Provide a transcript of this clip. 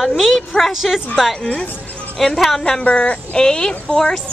Meet Precious Buttons, impound number A4.